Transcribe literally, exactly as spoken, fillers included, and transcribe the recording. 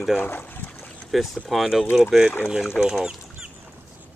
uh, fish the pond a little bit and then go home.